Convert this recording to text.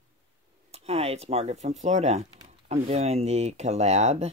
Hi, it's Margaret from Florida. I'm doing the collab.